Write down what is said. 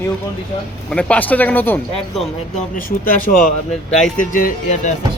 New condition. মানে পাঁচটা জায়গা নতুন। একদম একদম, আপনি সুতা সহ আপনার ডাইসের যে ইয়েটা আছে।